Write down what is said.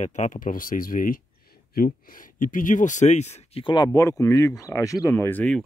Etapa para vocês verem aí, viu? E pedir vocês que colaboram comigo, ajuda nós aí.